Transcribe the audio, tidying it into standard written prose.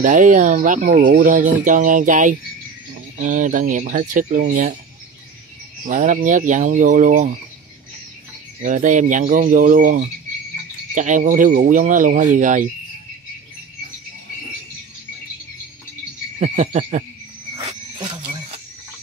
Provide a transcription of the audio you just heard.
Để bác mua rượu thôi cho ngang chay. Tội nghiệp hết sức luôn nha. Mở nắp nhớt dặn không vô luôn. Rồi tới em dặn cũng không vô luôn. Chắc em cũng thiếu rượu giống nó luôn hay gì rồi.